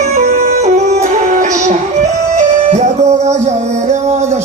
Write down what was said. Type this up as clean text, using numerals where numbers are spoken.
Yagoga.